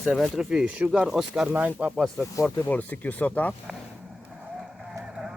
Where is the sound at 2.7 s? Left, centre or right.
Left.